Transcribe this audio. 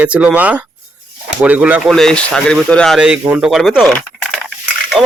ছিল মা বড়িগুলো এখন এই শাকের ভিতরে আর এই ঘন্ট করবে তো। ও।